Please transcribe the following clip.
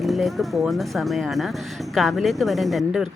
പോകുന്ന സമയമാണ്. കാവിലേക്ക് വരാൻ രണ്ടുപേർക്കും.